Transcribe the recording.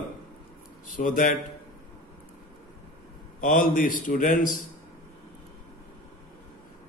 So that all the students.